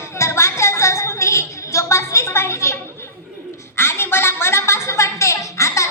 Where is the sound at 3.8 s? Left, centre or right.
Left.